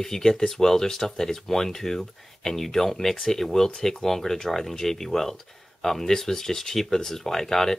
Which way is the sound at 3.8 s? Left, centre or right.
Centre.